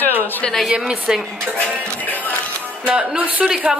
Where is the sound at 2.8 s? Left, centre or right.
Right.